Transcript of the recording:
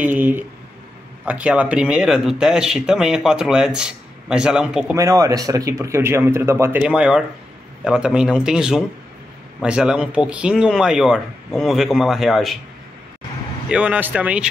Aquela primeira do teste também é 4 LEDs, mas ela é um pouco menor. Essa daqui porque o diâmetro da bateria é maior. Ela também não tem zoom, mas ela é um pouquinho maior. Vamos ver como ela reage. Eu honestamente